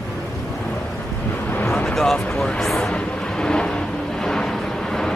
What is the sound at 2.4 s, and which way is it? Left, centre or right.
Vehicle, centre.